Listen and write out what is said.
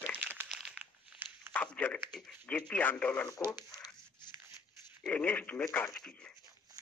आप जेपी आंदोलन को अगेंस्ट में कार्य कीजिए।